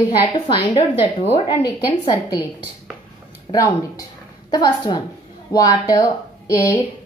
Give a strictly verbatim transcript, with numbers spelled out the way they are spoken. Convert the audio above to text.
You have to find out that word and you can circle it, round it. The first one, water, air,